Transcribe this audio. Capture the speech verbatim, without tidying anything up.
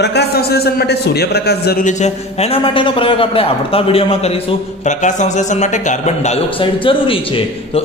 પ્રકાશ સંશ્લેષણ માટે સૂર્યપ્રકાશ જરૂરી છે. એના માટેનો પ્રયોગ આપણે આવતા વિડીયોમાં કરીશું. પ્રકાશ સંશ્લેષણ માટે કાર્બન ડાયોક્સાઇડ જરૂરી છે. તો.